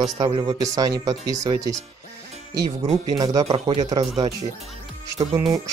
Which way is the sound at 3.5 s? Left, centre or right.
Right.